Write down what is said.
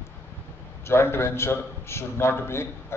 Joint venture should not be.